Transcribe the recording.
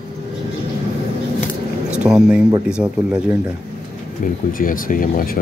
उस्ताद नईम भट्टी साहब तो लेजेंड है। बिल्कुल जी, ऐसा ही है माशा।